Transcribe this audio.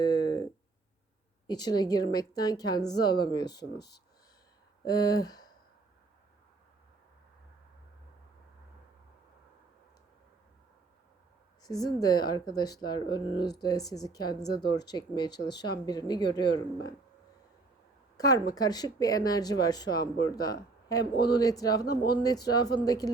içine girmekten kendinizi alamıyorsunuz. Sizin de arkadaşlar önünüzde sizi kendinize doğru çekmeye çalışan birini görüyorum ben. Karma karışık bir enerji var şu an burada. Hem onun etrafında ama onun etrafındaki.